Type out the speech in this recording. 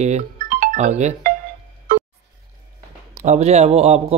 आगे अब जो है वो आपको।